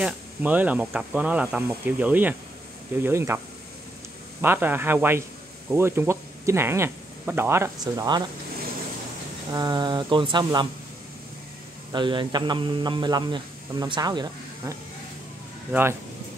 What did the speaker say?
Mới là một cặp của nó là tầm 1,5 triệu nha, 1,5 triệu một cặp. Bát Huawei của Trung Quốc chính hãng nha, bát đỏ đó, sườn đỏ đó. Côn 65 từ 155 nha, 156 vậy đó. Đấy. Rồi.